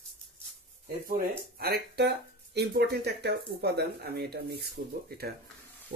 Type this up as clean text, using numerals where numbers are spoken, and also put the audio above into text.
এরপরে আরেকটা ইম্পর্টেন্ট একটা উপাদান আমি এটা মিক্স করব, এটা।